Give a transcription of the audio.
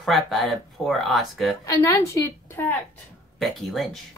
Crap out of poor Asuka. And then she attacked Becky Lynch.